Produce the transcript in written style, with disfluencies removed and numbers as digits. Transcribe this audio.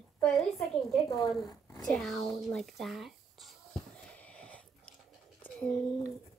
But at least I can giggle and down like that. Then.